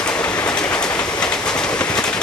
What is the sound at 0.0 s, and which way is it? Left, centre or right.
Train, centre.